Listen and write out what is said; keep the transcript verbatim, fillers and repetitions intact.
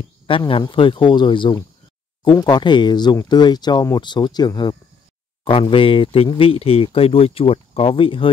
Cắt ngắn phơi khô rồi dùng. Cũng có thể dùng tươi cho một số trường hợp. Còn về tính vị thì cây đuôi chuột có vị hơi.